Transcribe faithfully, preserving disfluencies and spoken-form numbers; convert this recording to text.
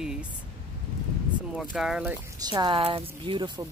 Some more garlic, chives, beautiful.